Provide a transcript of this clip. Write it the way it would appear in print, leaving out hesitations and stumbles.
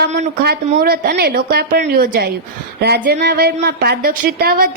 કામોનું ખાતમુહૂર્ત અને લોકાર્પણ યોજાયું. રાજ્યના વહીવટમાં પારદર્શિતા વધી.